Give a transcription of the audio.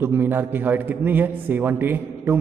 मीनार की हाइट कितनी है? 72।